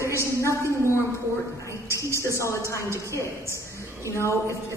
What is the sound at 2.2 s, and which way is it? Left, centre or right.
Speech, left.